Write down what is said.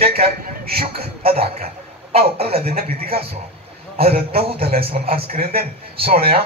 کیا کر؟ شکر ادا کر۔ آؤ اللہ دے نبی دی ڳالھ سݨو۔ حضرت داؤد علیہ السلام عرض کریندن، سوہݨیا،